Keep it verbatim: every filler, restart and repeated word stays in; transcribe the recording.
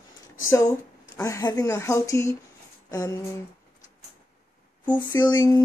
So, I'm having a healthy, um, fulfilling.